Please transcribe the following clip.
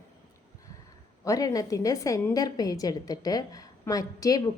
ഒരെണ്ണത്തിന്റെ centre page എടുത്തിട്ട് മറ്റേ.